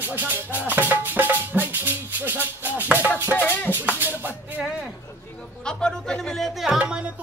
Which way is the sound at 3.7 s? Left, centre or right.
Right.